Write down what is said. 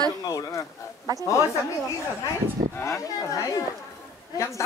Ngồi đó nè. Ôi sao cái kia rồi thấy? Hả? Thấy.